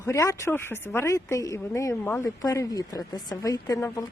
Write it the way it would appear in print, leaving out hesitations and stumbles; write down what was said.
Горячо, щось варити, і вони мали перевітритися, вийти на балкон.